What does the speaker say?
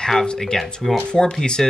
Halves again. So we want 4 pieces.